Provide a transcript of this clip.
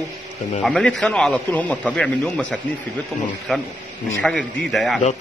تمام. عمالين يتخانقوا على طول، هم الطبيعي من يوم ما ساكنين في البيت هم بيتخانقوا، مش حاجة جديدة يعني. ده.